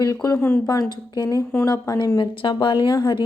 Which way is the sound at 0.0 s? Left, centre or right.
Left.